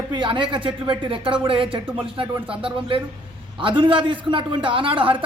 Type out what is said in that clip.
చెప్పి అనేక చెట్లు పెట్టి ఎక్కడ కూడా ఏ చెట్టు మొలిచినటువంటి సందర్భం లేదు. అదునుగా తీసుకున్నటువంటి ఆనాడు హరిత